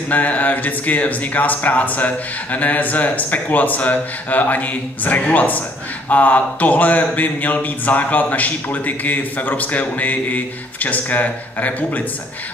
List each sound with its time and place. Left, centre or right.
0.1 s speech: left